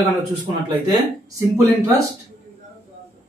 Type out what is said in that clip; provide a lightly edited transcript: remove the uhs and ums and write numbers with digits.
కనుక చూసుకున్నట్లయితే simple interest.